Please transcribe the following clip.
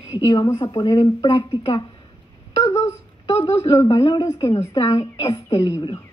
Y vamos a poner en práctica todos, todos los valores que nos trae este libro.